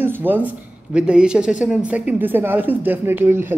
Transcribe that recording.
Once with the Asia session, and second, this analysis definitely will help.